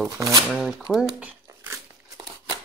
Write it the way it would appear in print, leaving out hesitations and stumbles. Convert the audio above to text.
Open it really quick.